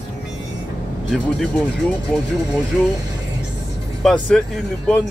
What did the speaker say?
Je vous dis bonjour, bonjour, bonjour. Passez une bonne.